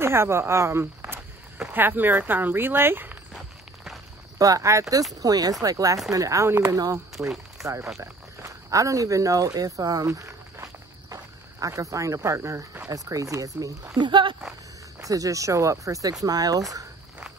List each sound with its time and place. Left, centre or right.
0.0 s speech: right
4.4 s speech: right
6.7 s speech: right
11.6 s speech: right
13.9 s speech: right
15.0 s speech: right